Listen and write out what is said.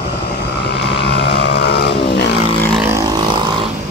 (no speech)